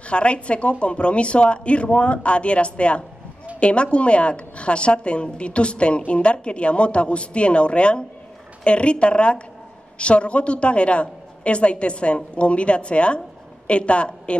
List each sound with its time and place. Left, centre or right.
0.1 s a woman's voice: left